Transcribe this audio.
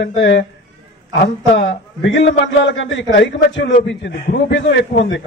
అంటే అంత మిగిలిన మండలాల కంటే ఇక్కడ ఐకమత్యం లోపించింది, గ్రూపిజం ఎక్కువ ఉంది.